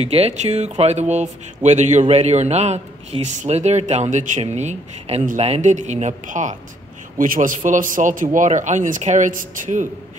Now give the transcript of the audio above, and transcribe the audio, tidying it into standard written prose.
Get you, cried the wolf, whether you're ready or not. He slithered down the chimney and landed in a pot, which was full of salty water, onions, carrots too.